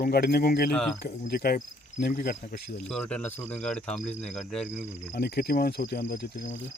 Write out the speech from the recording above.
गाडी निघून गेली की म्हणजे काय नेमकी घटना कशी झाली? चोरट्यांना सोडून गाडी थांबलीच नाही, गाडी डायरेक्ट निघून गेली. आणि किती माणसं होती अंदाजे त्याच्यामध्ये?